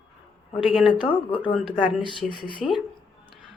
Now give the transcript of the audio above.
ఒరిగెనతో రొంత garnish చేసేసి.